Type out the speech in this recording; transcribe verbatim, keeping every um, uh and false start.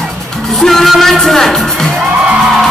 You feeling all right tonight?